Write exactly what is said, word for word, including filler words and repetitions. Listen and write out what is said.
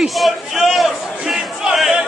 Peace.